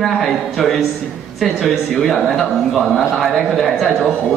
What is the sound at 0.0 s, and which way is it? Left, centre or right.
A man's voice, centre.